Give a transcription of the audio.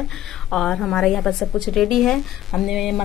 और हमारा यहाँ पर सब कुछ रेडी है। हमने।